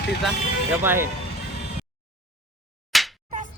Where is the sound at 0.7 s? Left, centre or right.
Centre.